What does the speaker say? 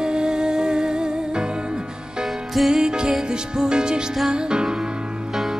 Ty kiedyś pójdziesz tam.